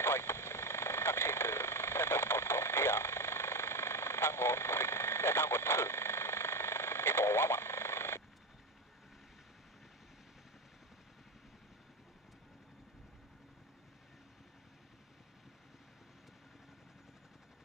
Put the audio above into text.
Right. Taxi to center spot via Tango 3, Tango 2, Nippon 11.